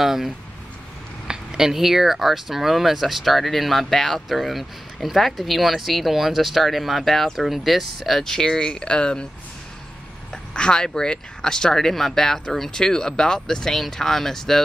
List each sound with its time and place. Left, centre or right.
0.0 s speech: centre; by 9.3 s left
10.3 s speech: left